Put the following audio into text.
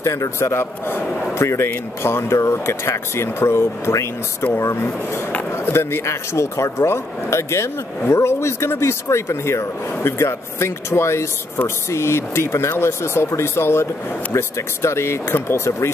Standard setup, Preordain, Ponder, Gitaxian Probe, Brainstorm. Then the actual card draw. Again, we're always going to be scraping here. We've got Think Twice, Foresee, Deep Analysis, all pretty solid, Rhystic Study, Compulsive